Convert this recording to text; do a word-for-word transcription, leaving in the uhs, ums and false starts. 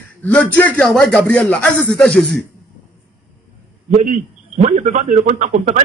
Le Dieu qui a envoyé Gabriel là, est-ce que c'était Jésus? J'ai dit, moi je ne peux pas te répondre ça comme ça.